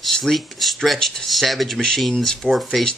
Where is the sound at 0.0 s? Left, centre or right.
Centre.